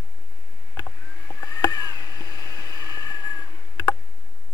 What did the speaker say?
(no speech)